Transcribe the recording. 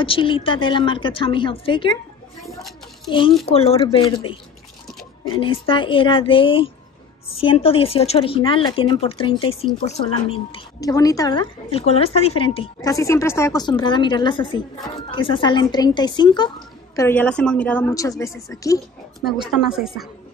Mochilita de la marca Tommy Hilfiger en color verde. Vean, esta era de 118 original, la tienen por 35 solamente. Qué bonita, ¿verdad? El color está diferente. Casi siempre estoy acostumbrada a mirarlas así. Esas salen 35, pero ya las hemos mirado muchas veces aquí. Me gusta más esa.